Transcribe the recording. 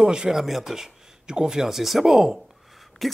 As ferramentas de confiança. Isso é bom. O que